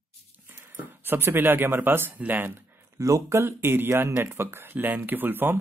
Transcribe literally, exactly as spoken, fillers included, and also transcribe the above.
सबसे पहले आ गया हमारे पास LAN, local area network. LAN की फुल फॉर्म।